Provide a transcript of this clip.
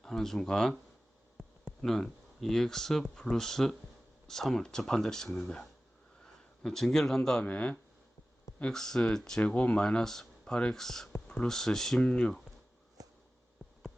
하는 순간은 2x 플러스 3을 접한다 이렇게 적는 거야. 전개를 한 다음에 x제곱 마이너스 8x 플러스 16.